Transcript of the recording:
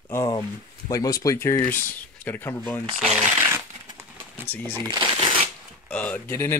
Like most plate carriers, it's got a cummerbund, so it's easy. Get in and